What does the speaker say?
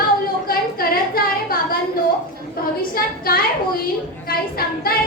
अवलोकन करत जा रे बाबांनो, भविष्यात काय होईल काही सांगता.